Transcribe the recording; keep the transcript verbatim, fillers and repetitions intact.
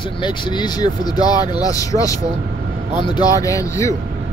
It makes it easier for the dog and less stressful on the dog and you.